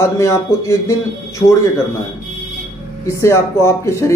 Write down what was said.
बाद में आपको एक दिन छोड़ के करना है। इससे आपको आपके शरीर।